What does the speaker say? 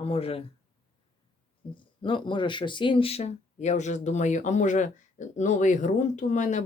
Може, ну, може, щось інше. Я вже думаю, а може, новий ґрунт у мене.